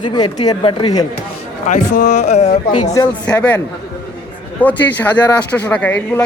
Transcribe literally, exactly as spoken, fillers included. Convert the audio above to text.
G B, eighty eight battery health. iPhone Pixel seven পঁচিশ হাজার আটশো টাকা। এগুলো।